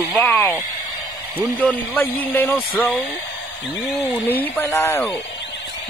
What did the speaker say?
ว้าว หุ่นยนต์ไล่ยิงไดโนเสาร์ วู้หนีไปแล้ว